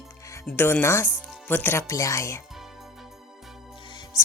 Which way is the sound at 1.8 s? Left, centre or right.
Left.